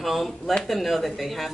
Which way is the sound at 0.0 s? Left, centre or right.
Centre.